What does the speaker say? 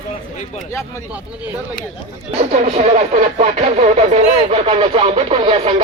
चेंडू शिल्लक असताना पाठलाग जो होता डोंगर उबर काढण्याचा आंबतखोल या संघात.